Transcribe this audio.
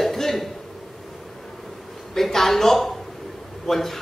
ดขึ้น เป็นการลบบน